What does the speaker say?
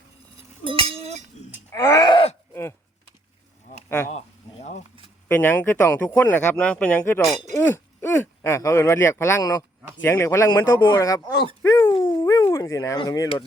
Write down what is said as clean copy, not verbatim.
เป็นหยังคือต้องทุกคนนะครับนะเป็นหยังคือต้องอื้ออื้อเขาเอ่นว่าเรียกพลังเนาะเสียงเรียกพลังเหมือนเทอร์โบนะครับวิววิวจังซี่นะมันก็มีรถ